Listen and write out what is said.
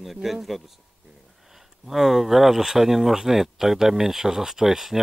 5 градусов. Ну, градусы они нужны, тогда меньше застой снега.